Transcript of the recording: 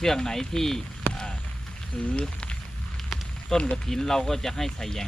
ชือกไหนที่ ถือ ต้นกฐินเราก็จะให้ใส่อย่าง